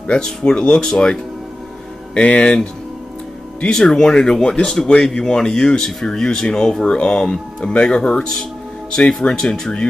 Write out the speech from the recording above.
That's what it looks like. And these are one of the one. This is the wave you want to use if you're using over a megahertz. Say, for instance, you're